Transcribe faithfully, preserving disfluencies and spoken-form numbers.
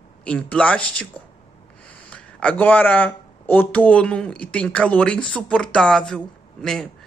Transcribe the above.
Em plástico. Agora, outono e tem calor insuportável, né?